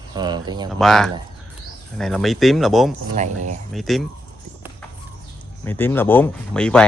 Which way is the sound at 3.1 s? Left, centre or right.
Right.